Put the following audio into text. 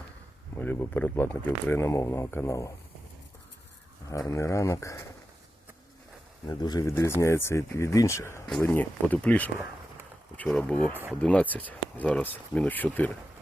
Ми любі передплатники україномовного каналу. Гарний ранок. Не дуже відрізняється від інших, але ні, потеплішало. Вчора було 11, зараз мінус 4.